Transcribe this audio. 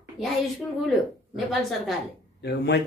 यहाँ स्कुल खोल्यो नेपाल सरकारले।